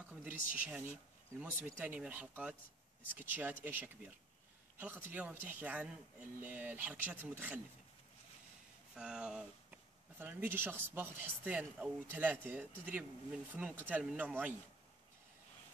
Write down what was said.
معكم إدريس شيشاني، الموسم الثاني من حلقات سكتشات إيش يا كبير. حلقة اليوم بتحكي عن الحركشات المتخلفة. مثلا بيجي شخص باخذ حصتين أو ثلاثة تدريب من فنون قتال من نوع معين.